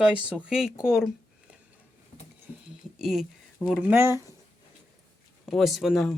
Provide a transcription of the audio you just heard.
І сухий корм, і гурме. Ось вона.